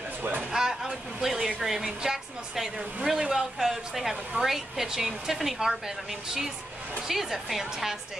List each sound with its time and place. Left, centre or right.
0.5 s a woman's voice: centre
3.3 s a woman's voice: centre
7.1 s a woman's voice: centre